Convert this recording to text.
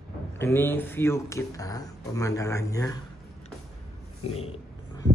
Ini view kita, pemandangannya. Nih.